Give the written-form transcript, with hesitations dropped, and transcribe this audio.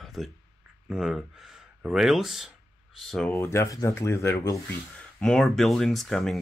The rails. So definitely there will be more buildings coming.